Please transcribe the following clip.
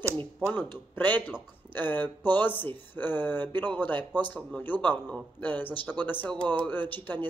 Mi ponudu, predlog, poziv, bilo ovo da je poslovno, ljubavno, za šta god da se ovo čitanje.